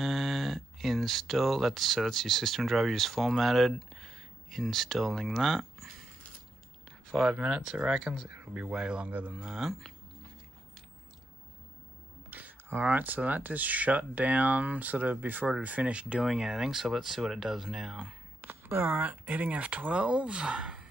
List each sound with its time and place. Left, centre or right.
0.0 s speech: centre
7.1 s speech: centre
12.3 s speech: centre